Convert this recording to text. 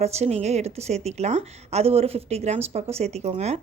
அரைச்சி நீங்கள் எடுத்து சேர்த்திக்கலாம். அது ஒரு 50 கிராம்ஸ் பக்கம் சேர்த்திக்கோங்க.